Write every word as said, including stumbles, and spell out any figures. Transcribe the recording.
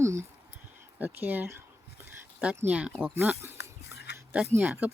ก็แค่ ตัดหญ้าออกเนาะ ตัดหญ้ากับ